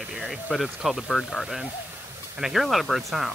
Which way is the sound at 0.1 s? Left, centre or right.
Centre.